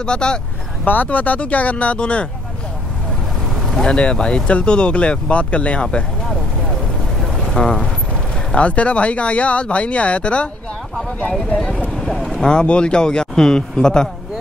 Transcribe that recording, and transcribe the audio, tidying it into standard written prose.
बता, बात बता तू क्या करना है तूने? अरे भाई चल तू रोक ले, बात कर ले यहाँ पे। हाँ आज तेरा भाई कहाँ गया? आज भाई नहीं आया तेरा? हाँ बोल क्या हो गया? बता।